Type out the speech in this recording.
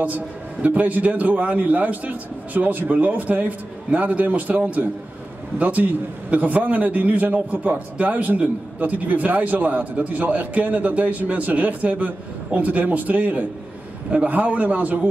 Dat de president Rouhani luistert, zoals hij beloofd heeft, naar de demonstranten. Dat hij de gevangenen die nu zijn opgepakt, duizenden, dat hij die weer vrij zal laten. Dat hij zal erkennen dat deze mensen recht hebben om te demonstreren. En we houden hem aan zijn woord.